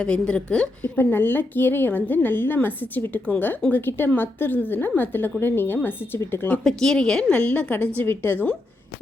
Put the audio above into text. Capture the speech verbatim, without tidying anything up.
வெந்திருக்கு. இப்போ நல்லா கீரையை வந்து நல்லா மசிச்சு விட்டுக்கோங்க. உங்ககிட்ட மத்து இருந்ததுன்னா மத்தில் கூட நீங்கள் மசிச்சு விட்டுக்கலாம். இப்போ கீரையை நல்லா கடைஞ்சி விட்டதும்.